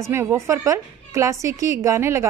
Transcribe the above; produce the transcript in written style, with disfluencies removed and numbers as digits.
में वूफर पर क्लासिकी गाने लगा।